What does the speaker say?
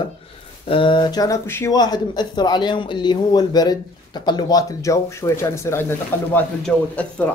كان اكو شيء واحد مأثر عليهم اللي هو البرد، تقلبات الجو شوية كان يصير عندنا تقلبات بالجو تأثر.